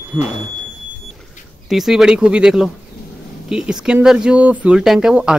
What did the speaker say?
तीसरी बड़ी खूबी देख लो कि इसके अंदर जो फ्यूल टैंक है वो।